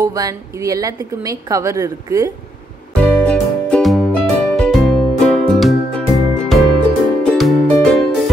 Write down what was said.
Oven இது எல்லாத்துக்குமே cover இருக்குது.